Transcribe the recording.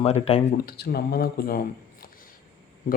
மாதிரி டைம் கொடுத்துச்சு. நம்ம தான் கொஞ்சம்.